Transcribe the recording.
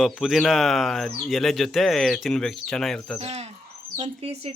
ಪುದೀನ ಎಲೆ ಜೊತೆ ತಿನ್ಬೇಕು, ಚೆನ್ನಾಗಿರ್ತದೆ. ಒಂದು ಪೀಸ್.